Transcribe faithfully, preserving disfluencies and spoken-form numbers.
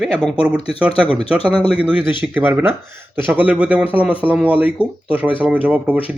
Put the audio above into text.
এবং পরবর্তী চর্চা করবে। চর্চা না করলে কিন্তু কিছু শিখতে পারবে না। তো সকলের প্রতি আমার সালাম, আসসালামু আলাইকুম। তো সবাই সালামের জবাব অবশ্যই।